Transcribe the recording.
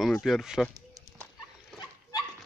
Mamy pierwsze.